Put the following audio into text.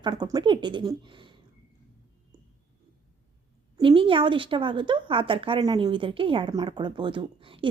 ಮಾಡ್ಕೊಂಡ್ಬಿಟ್ಟು ಇಟ್ಟಿದ್ದೀನಿ. ನಿಮಗೆ ಯಾವುದು ಇಷ್ಟವಾಗುತ್ತೋ ಆ ತರಕಾರಿನ ನೀವು ಇದಕ್ಕೆ ಆ್ಯಡ್ ಮಾಡ್ಕೊಳ್ಬೋದು.